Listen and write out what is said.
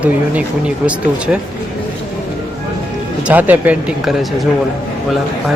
Unique unique વસ્તુ છે. જાતે પેન્ટિંગ કરે છે. જો ઓલા ભાઈ.